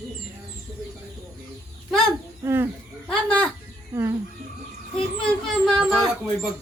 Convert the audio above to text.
Ma'am! Mama! Mama! Akala ko may bag.